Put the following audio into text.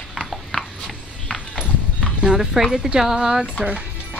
Not afraid of the dogs or